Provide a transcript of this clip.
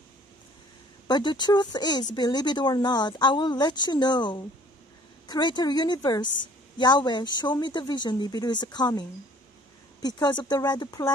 But the truth is, believe it or not, I will let you know. Creator Universe, Yahweh, show me the vision Nibiru is coming. Because of the red planet.